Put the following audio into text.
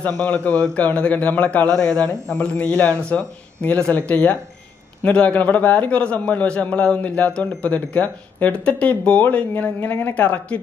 സംഭവങ്ങളൊക്കെ വർക്ക് ആവണത് കണ്ട് നമ്മളെ കളർ ഏതാണ്, നമ്മളത് നീലാണ്. സോ നീല സെലക്ട് ചെയ്യുക. എന്നിട്ട് ഇതാക്കണം. ഇവിടെ വേറെ കുറേ സംഭവമുണ്ട്, പക്ഷേ നമ്മളതൊന്നും ഇല്ലാത്തതുകൊണ്ട് ഇപ്പോൾ ഇതെടുക്കുക. എടുത്തിട്ട് ഈ ബോൾ ഇങ്ങനെ ഇങ്ങനെ ഇങ്ങനെ കറക്കി.